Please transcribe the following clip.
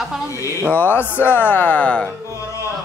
Nossa!